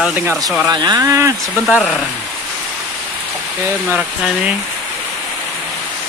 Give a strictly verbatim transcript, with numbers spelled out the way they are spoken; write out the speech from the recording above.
Dengar suaranya sebentar. Oke, mereknya ini.